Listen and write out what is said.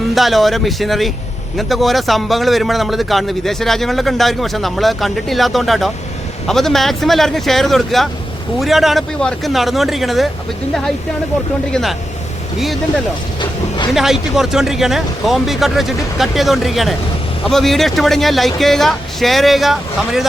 എന്തായാലും ഓരോ മെഷീനറി ഇങ്ങനത്തെ ഓരോ സംഭവങ്ങൾ വരുമ്പോഴാണ് നമ്മളിത് കാണുന്നത്. വിദേശ രാജ്യങ്ങളിലൊക്കെ ഉണ്ടായിരിക്കും, പക്ഷെ നമ്മൾ കണ്ടിട്ടില്ലാത്തതുകൊണ്ടാട്ടോ. അപ്പോൾ അത് മാക്സിമം എല്ലാവർക്കും ഷെയർ ചെയ്ത് കൊടുക്കുക. കൂരിയാടാണ് ഇപ്പോൾ ഈ വർക്ക് നടന്നുകൊണ്ടിരിക്കുന്നത്. അപ്പോൾ ഇതിന്റെ ഹൈറ്റാണ് കുറച്ചുകൊണ്ടിരിക്കുന്നത്. ഈ ഇതുണ്ടല്ലോ, ഇതിന്റെ ഹൈറ്റ് കുറച്ചുകൊണ്ടിരിക്കുകയാണ്. കോമ്പി കട്ടർ വെച്ചിട്ട് കട്ട് ചെയ്തുകൊണ്ടിരിക്കുകയാണ്. അപ്പോൾ വീഡിയോ ഇഷ്ടപ്പെടുന്ന ലൈക്ക് ചെയ്യുക, ഷെയർ ചെയ്യുക, കമൻറ്റ്.